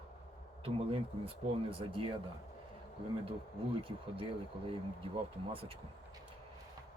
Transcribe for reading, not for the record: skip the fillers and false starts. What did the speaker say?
Ту малинку він сповнив за діда, коли ми до вуликів ходили, коли я йому вдівав ту масочку.